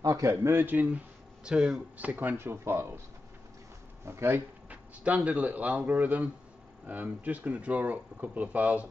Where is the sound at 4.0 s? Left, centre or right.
Right.